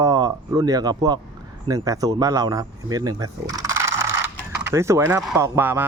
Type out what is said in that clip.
รุ่นเดียวกับพวก 180 บ้านเรานะครับ MS 180 สวยๆนะครับปอกบ่ามา